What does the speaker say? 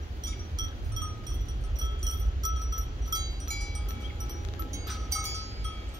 (no speech)